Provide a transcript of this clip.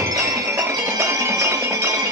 (no speech)